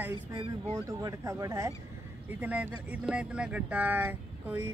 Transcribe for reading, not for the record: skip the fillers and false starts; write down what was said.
इसमें भी बहुत उबड़ खाबड़ है, इतना इतना इतना इतना गड्ढा है, कोई।